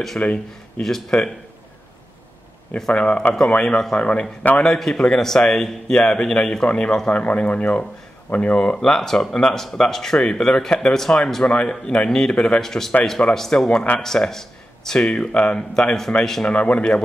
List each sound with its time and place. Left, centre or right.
0.2 s a man's voice: left
0.8 s speech: centre
2.9 s a man's voice: left
4.6 s a man's voice: centre
11.4 s a man's voice: left
12.1 s speech: centre
13.9 s speech: left
14.3 s speech: centre
16.4 s a man's voice: left